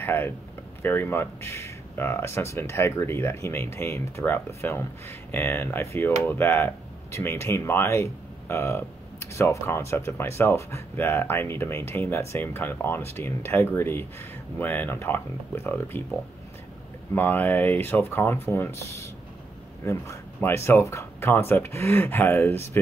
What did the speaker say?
Had very much a sense of integrity that he maintained throughout the film. And I feel that to maintain my self-concept of myself, that I need to maintain that same kind of honesty and integrity when I'm talking with other people. My self-concept has